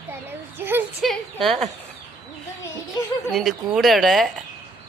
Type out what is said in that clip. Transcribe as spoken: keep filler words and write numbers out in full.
തല പിടിച്ച് വലിച്ചു. ആ? നിന്റെ കൂടെ എവിടെ?